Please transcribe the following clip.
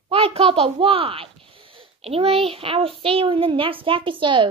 Why, Copper, why? Anyway, I will see you in the next episode.